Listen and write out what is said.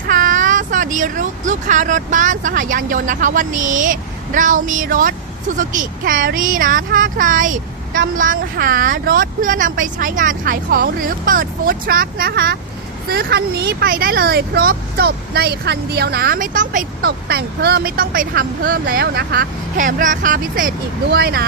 ค่ะ สวัสดีลูกค้ารถบ้านสหยานยนต์นะคะ วันนี้เรามีรถ Suzuki Carry นะ ถ้าใครกำลังหารถเพื่อนำไปใช้งานขายของหรือเปิด food truck นะคะ ซื้อคันนี้ไปได้เลย ครบจบในคันเดียวนะ ไม่ต้องไปตกแต่งเพิ่ม ไม่ต้องไปทำเพิ่มแล้วนะคะ แถมราคาพิเศษอีกด้วยนะ